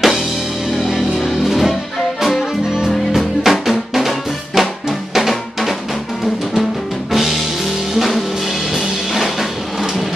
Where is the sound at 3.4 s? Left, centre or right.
Centre.